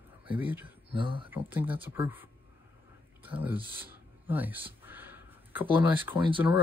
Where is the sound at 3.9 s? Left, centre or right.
Centre.